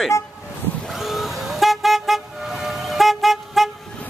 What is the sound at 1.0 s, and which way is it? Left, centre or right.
Vehicle, centre.